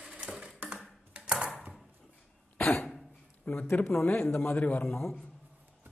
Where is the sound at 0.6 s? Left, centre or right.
Right.